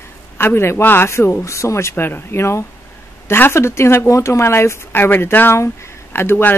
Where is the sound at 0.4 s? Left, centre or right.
Left.